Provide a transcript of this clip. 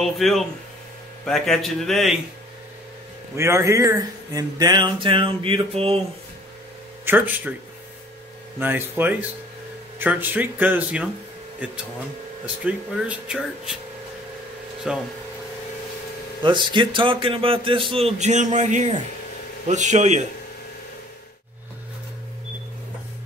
Oldfield, back at you today. We are here in downtown beautiful Church Street. Nice place. Church Street, because, you know, it's on a street where there's a church. So, let's get talking about this little gem right here. Let's show you.